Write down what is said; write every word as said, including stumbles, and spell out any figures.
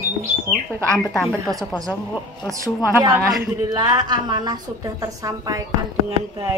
Oh, kowe kok ambet-ambet poso-poso kok lesu malah Ya, mangan. Alhamdulillah amanah sudah tersampaikan dengan baik.